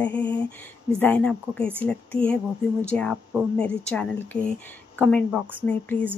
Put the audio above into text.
रहे हैं। डिज़ाइन आपको कैसी लगती है वो भी मुझे आप मेरे चैनल के कमेंट बॉक्स में प्लीज़।